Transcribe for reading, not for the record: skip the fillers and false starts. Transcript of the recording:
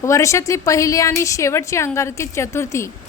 वर्षातली पहिली आणि शेवटची अंगारकी चतुर्थी.